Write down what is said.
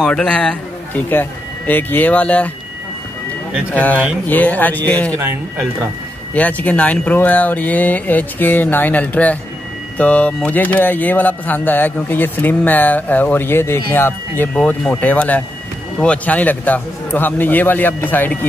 Model है, ठीक है। एक ये वाला है, ये HK9 ultra, ये HK9 Pro है और ये HK9 Ultra है। तो मुझे जो है ये वाला पसंद आया क्योंकि ये स्लिम है और ये देख लें आप, ये बहुत मोटे वाला है तो वो अच्छा नहीं लगता। तो हमने ये वाली अब डिसाइड की।